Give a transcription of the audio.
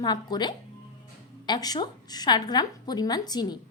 মাপ করে 160 গ্রাম পরিমাণ চিনি।